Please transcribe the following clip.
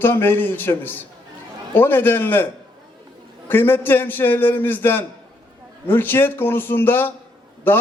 Sultanbeyli ilçemiz. O nedenle kıymetli hemşehrilerimizden mülkiyet konusunda daha